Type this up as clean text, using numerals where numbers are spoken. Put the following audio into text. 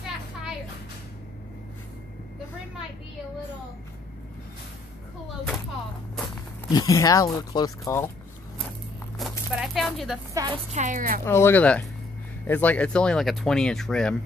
Fat tire. The rim might be a little close call. Yeah, a little close call. But I found you the fattest tire out here. Oh, look at that. It's only like a 20-inch rim.